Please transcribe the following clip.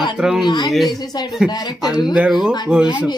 మాత్రం అన్యాయం చేసేసాడు డైరెక్టర్. అందరూ. అన్యాయం.